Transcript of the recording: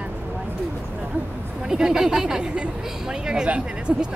Mónica, ¿qué dice? Mónica, ¿qué dice? ¿Les gusta?